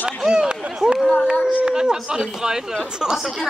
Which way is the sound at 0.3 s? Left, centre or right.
Right.